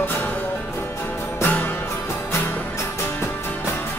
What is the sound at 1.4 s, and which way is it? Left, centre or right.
Music, left.